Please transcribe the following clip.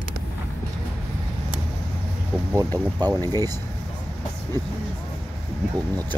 Kubod ang upaw ni guys. Bungot sa.